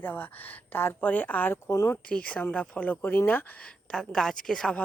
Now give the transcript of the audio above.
দেওয়া। তারপরে আর কোনো ট্রিক্স আমরা ফলো করি না। তা গাছকে স্বাভাবিক।